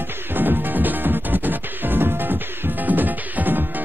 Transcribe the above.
(no speech)